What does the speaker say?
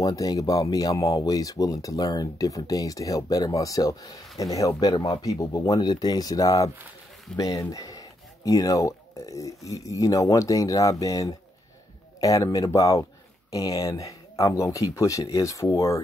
One thing about me, I'm always willing to learn different things to help better myself and to help better my people. But one of the things that I've been, one thing that I've been adamant about and I'm going to keep pushing is for